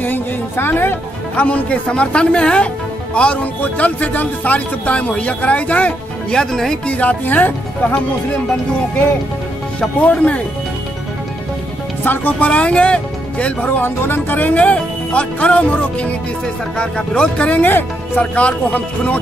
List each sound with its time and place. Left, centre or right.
0.0 s speech: left
1.3 s speech: left
6.3 s speech: centre
6.9 s speech: left
9.8 s speech: left
12.0 s speech: left
13.8 s speech: left
17.6 s speech: left
18.2 s speech: left